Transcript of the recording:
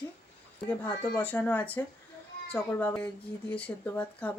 এদিকে ভাতও বসানো আছে, চকর বাবা ঘি দিয়ে সেদ্ধ ভাত খাবে।